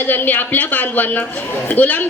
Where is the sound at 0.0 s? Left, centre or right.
Left.